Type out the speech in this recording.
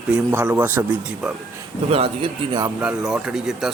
প্রেম ভালোবাসা বৃদ্ধি পাবে। তবে আজকের দিনে আপনার লটারি জেতার